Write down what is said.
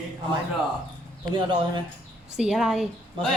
เอาไหมตรงนี้เอาดอใช่ไหม สีอะไร มา